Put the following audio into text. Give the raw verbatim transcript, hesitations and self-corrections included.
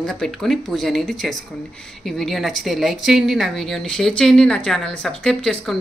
పెట్టుకొని పూజ అనేది చేసుకోండి. ఈ వీడియో నచ్చితే లైక్ చేయండి, నా వీడియోని షేర్ చేయండి, నా ఛానల్ని సబ్స్క్రైబ్ చేసుకోండి.